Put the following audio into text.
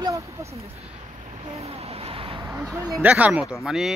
আমার খুব পছন্দ হয়েছে। দেখার মতো, মানে।